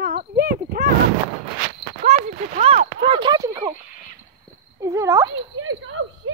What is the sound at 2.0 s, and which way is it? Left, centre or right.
Speech, right.